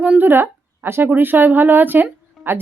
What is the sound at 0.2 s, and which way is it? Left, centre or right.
Speech, right.